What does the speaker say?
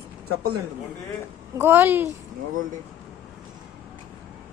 చెప్పలు తింటుంది. Goal. No Goldie.